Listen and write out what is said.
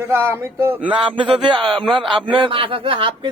আমি তো না, আপনি যদি আপনার মাছ আছে হাফ।